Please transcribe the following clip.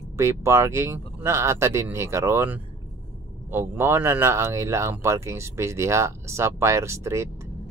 Pay parking naa ta dinhi karon. Ug mao na na ang ilaang parking space diha sa Fire Street.